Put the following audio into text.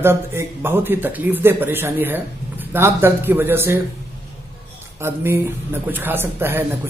दर्द एक बहुत ही तकलीफदेह परेशानी है। दांत दर्द की वजह से आदमी न कुछ खा सकता है न कुछ।